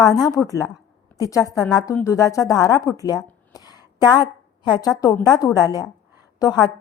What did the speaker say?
पान्हा फुटला. तिच्या स्तनातून दुधाच्या धारा फुटल्या. त्या ह्याच्या तोंडात उडाल्या. तो हात.